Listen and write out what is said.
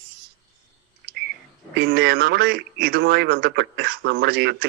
പിന്നെ നമ്മൾ ഇതുമായി ബന്ധപ്പെട്ട് നമ്മുടെ ജീവിതത്തിൽ.